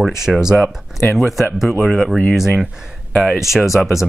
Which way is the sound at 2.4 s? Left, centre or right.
Centre.